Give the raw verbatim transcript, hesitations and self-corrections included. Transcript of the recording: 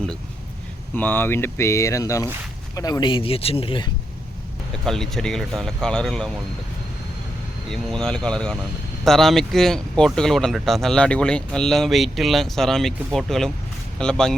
ഉണ്ട്. മാവിന്റെ പേരെന്താണ് ഇവിടെ ഇവിടെ എഴുതി വെച്ചിട്ടുണ്ടല്ലേ. കള്ളിച്ചെടികൾ ഇട്ടോ, നല്ല കളറുള്ള മുകളുണ്ട്. ഈ മൂന്നാല് കളർ കാണാനുണ്ട്. സെറാമിക് പോട്ടുകൾ ഇവിടെ ഉണ്ട് കേട്ടോ. നല്ല അടിപൊളി, നല്ല വെയിറ്റുള്ള സെറാമിക് പോട്ടുകളും നല്ല ഭംഗി.